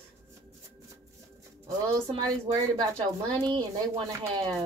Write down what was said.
Oh, somebody's worried about your money and they want to have.